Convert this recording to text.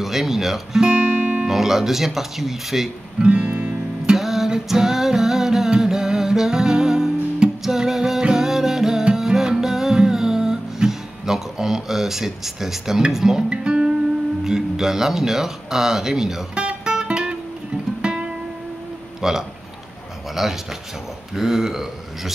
Ré mineur. Dans la deuxième partie où il fait donc c'est un mouvement d'un La mineur à un Ré mineur. Voilà. Voilà, j'espère que ça vous a plu. Je